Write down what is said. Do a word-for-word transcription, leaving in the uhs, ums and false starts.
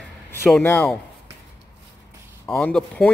So now, on the point.